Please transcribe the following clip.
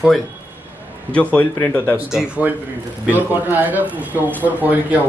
Foil, जो foil print होता है उसका। जी, फॉइल प्रिंट है, प्योर कॉटन आएगा, उसके ऊपर फॉइल किया।